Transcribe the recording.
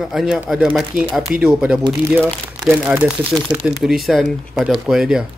Hanya ada marking Apidoo pada body dia dan ada certain-certain tulisan pada coil dia.